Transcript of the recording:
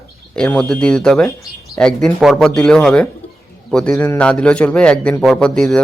এর মধ্যে দিয়ে দিতে হবে। একদিন পর পর দিলেও হবে, প্রতিদিন না দিলেও চলবে, একদিন পর পর দিয়ে।